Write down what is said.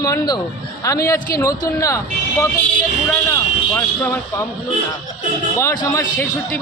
মন্দ, আমি আজকে নতুন না, কতদিনে পুরানা, বয়স তো আমার কম হলো না, বয়স আমার 66।